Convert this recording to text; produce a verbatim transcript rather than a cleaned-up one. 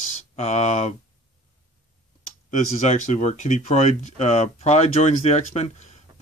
Uh, this is actually where Kitty Pryde, uh, Pryde joins the X-Men.